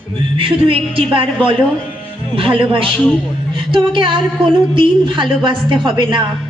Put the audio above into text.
শুধু একটিবার বলো ভালোবাসি, তোমাকে আর কোনো দিন ভালোবাসতে হবে না।